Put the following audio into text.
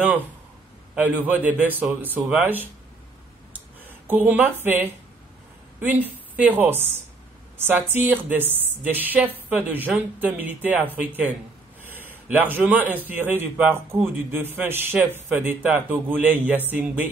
Dans Le vol des bêtes sauvages, Kourouma fait une féroce satire des chefs de junte militaire africaine, largement inspiré du parcours du défunt chef d'État togolais Gnassingbé.